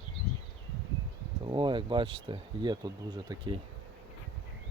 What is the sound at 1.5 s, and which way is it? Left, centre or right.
Speech, centre.